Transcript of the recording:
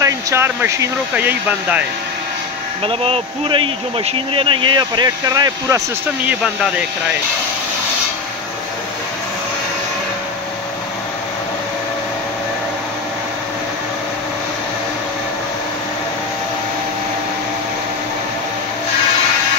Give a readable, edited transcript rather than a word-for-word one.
इन चार मशीनरों का यही बंदा है, मतलब पूरा ही जो मशीनरी है ना ये ऑपरेट कर रहा है, पूरा सिस्टम ये बंदा देख रहा है।